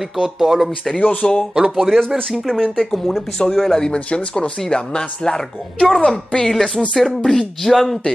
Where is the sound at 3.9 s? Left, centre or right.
Left.